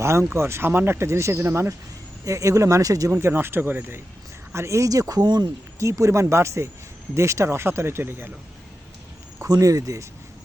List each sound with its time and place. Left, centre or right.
0.0 s speech: right
2.2 s speech: right
3.1 s speech: right
4.5 s speech: right
5.8 s speech: right
9.5 s speech: right